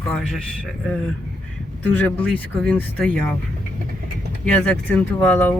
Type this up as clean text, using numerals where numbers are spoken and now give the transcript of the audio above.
Кажеш, дуже близько він стояв. Я заакцентувала.